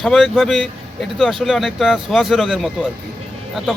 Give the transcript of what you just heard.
স্বাভাবিকভাবেই এটি তো আসলে অনেকটা ছোঁয়াচে রোগের মতো আর কি।